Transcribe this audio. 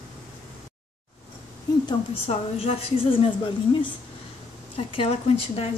Então, pessoal, eu já fiz as minhas bolinhas para aquela quantidade.